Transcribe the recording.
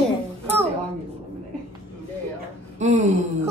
Who?